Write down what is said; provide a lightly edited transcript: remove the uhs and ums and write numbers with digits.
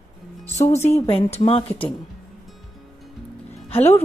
Susie went marketing. Hello.